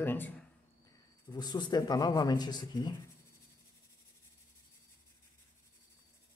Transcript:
Eu vou sustentar novamente isso aqui.